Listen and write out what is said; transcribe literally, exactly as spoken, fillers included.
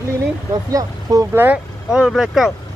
Ni dah siap full black, all blackout.